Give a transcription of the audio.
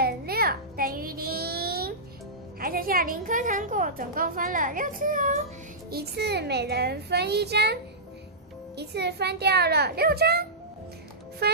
6等于0，还剩下0颗糖果，总共分了6次哦。一次每人分一张，一次分掉了6张。分。